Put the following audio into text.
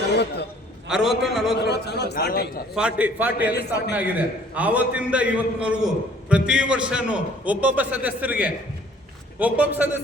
60, 40, 40 ಅಲ್ಲಿ ಸ್ಥಾಪನೆ ಆಗಿದೆ. ಆವತ್ತಿಂದ ಇವತ್ತಿನವರೆಗೂ ಪ್ರತಿ ವರ್ಷನೂ ಒಬ್ಬೊಬ್ಬ ಸದಸ್ಯರಿಗೆ ಒಬ್ಬೊಬ್ಬ ಸದಸ್ಯ.